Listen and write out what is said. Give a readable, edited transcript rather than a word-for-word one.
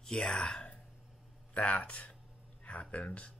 Yeah, that happened.